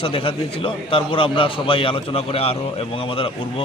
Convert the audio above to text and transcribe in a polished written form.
দেখা দিয়েছিল। তারপর আমরা সবাই আলোচনা করে আরও এবং আমাদের পূর্ব।